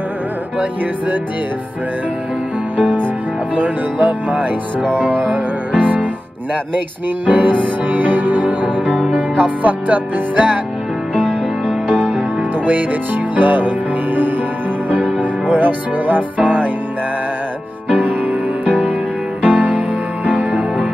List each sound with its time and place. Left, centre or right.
2.8 s music: right
5.8 s music: right
7.2 s music: right
12.6 s music: right
17.9 s music: right